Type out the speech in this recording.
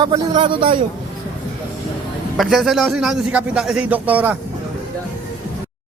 Papalitrato tayo. Pagseselosin natin si Kapita, si Doktora.